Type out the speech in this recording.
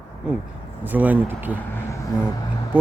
Ну, зелені такі.